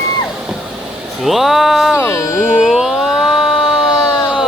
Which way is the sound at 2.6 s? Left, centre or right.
Centre.